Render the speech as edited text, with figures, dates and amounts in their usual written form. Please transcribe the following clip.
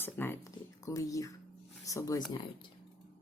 Знаєте, коли їх соблазняють.